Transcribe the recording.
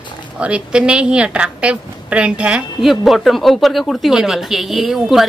और इतने ही attractive print है। ये बॉटम ऊपर का कुर्ती होने वाला है। ये ऊपर।